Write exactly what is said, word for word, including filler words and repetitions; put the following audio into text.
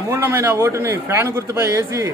అమూల్యమైన ఓటుని ఫ్యాన్ గుర్తుపై వేసి.